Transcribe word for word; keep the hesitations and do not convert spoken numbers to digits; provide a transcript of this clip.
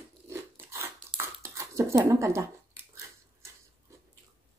แซ่บๆนำกันจ้ะ